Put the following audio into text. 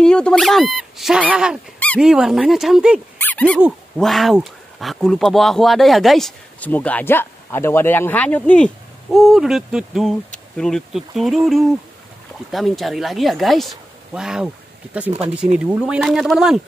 Hiu teman-teman. Shark. Wih, warnanya cantik. Yuhu. Wow, aku lupa bawa wadah ya guys. Semoga aja ada wadah yang hanyut nih. Kita mencari lagi ya guys. Wow, kita simpan di sini dulu mainannya teman-teman.